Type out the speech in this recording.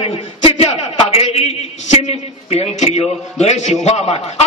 这点大家以心平气和来想看觅。啊。